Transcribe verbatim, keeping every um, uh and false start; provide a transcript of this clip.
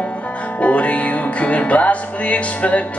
What you could possibly expect.